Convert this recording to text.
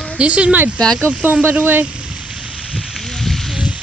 This is my backup phone, by the way.